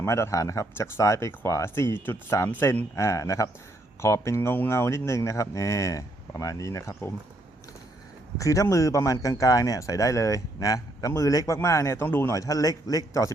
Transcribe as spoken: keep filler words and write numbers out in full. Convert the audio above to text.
มาตรฐานนะครับ จากซ้ายไปขวา สี่จุดสาม เซนอ่านะครับ ขอบเป็นเงาเงาๆนิดนึงนะครับนี่ประมาณนี้นะครับผม คือถ้ามือประมาณกลางๆเนี่ยใส่ได้เลยนะแต่มือเล็กมากๆเนี่ยต้องดูหน่อยถ้าเล็กเล็กต่อ